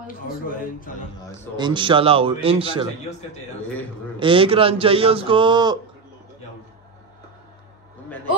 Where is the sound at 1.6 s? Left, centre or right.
Centre.